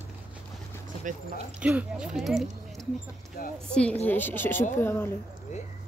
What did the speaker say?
Ça va être marrant. Je vais tomber, je vais tomber. Si, je peux avoir le.